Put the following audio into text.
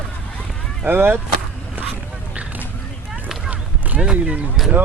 Evet. Nereye gidiyoruz?